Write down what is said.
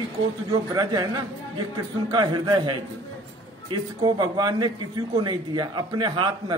कोस जो ब्रज है ना, ये कृष्ण का हृदय है जी। इसको भगवान ने किसी को नहीं दिया, अपने हाथ में।